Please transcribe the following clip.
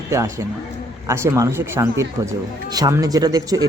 আসে না, আসে মানসিক শান্তির খোঁজেও। সামনে যেটা দেখছো।